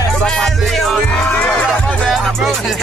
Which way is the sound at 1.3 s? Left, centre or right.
Centre.